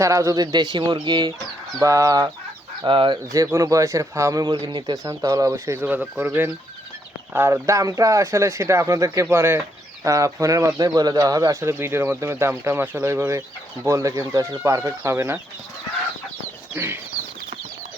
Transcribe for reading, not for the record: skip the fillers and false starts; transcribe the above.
এছাড়াও যদি দেশি মুরগি বা যে কোনো বয়সের ফার্মি মুরগি নিতে চান তাহলে অবশ্যই যোগাযোগ করবেন। আর দামটা আসলে সেটা আপনাদেরকে পরে ফোনের মাধ্যমে বলে দেওয়া হবে। আসলে ভিডিওর মাধ্যমে দামটা আসলে ওইভাবে বললে কিন্তু আসলে পারফেক্ট হবে না।